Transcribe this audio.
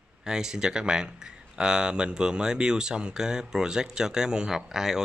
Hi, xin chào các bạn. Mình vừa mới build xong cái project cho cái môn học.